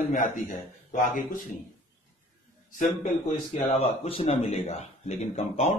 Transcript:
में आती है तो आगे कुछ नहीं, सिंपल को इसके अलावा कुछ ना मिलेगा। लेकिन कंपाउंड।